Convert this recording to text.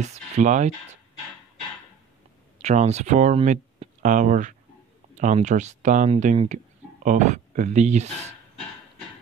Flight transformed our understanding of these.